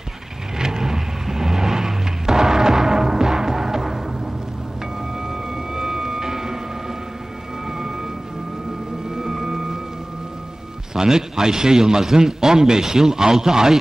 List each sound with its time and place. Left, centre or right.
0.6 s vehicle: centre
5.3 s music: centre
9.1 s music: centre
11.0 s a man's voice: right